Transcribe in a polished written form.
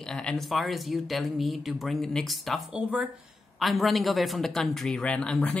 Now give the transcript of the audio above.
And as far as you telling me to bring Nick's stuff over, I'm running away from the country, Ren. I'm running.